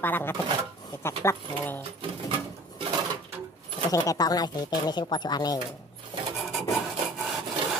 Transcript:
Palang ngadeg diceplek ngene. Iku sing ketok nek wis dipinis iku pojokane.